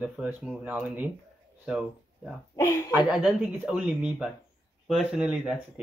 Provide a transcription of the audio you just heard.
The first move now and then. So yeah, I don't think it's only me, but personally that's it.